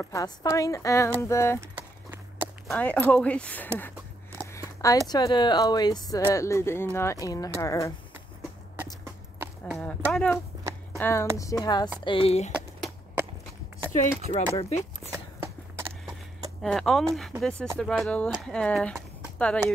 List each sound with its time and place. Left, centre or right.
0.0 s speech: centre
2.7 s speech: centre
9.4 s speech: centre; by 12.5 s left
12.5 s a sound: centre
14.0 s speech: centre
15.1 s walk: centre
16.6 s speech: centre